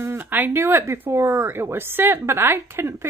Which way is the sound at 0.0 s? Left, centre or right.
Right.